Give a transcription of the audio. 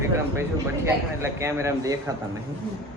વિક્રમ પૈસું બઠિયા છે ને એટલે કેમેરામાં દેખાતા નહીં.